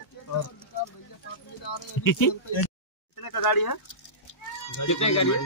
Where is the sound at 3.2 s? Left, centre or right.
Left.